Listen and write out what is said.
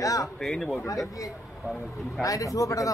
തേഞ്ഞു പോയിട്ടുണ്ട്.